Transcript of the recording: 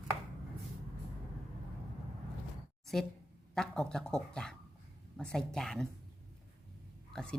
เสร็จตักออกจากครกจ้ะ มาใส่จาน ก็สิ